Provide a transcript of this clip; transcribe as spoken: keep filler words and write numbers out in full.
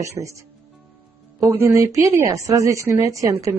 Внешность. Огненные перья с различными оттенками.